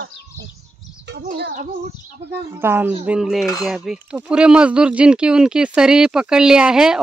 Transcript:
बांध बिन ले गया अभी। तो पूरे मजदूर जिनकी उनकी सरी पकड़ लिया है।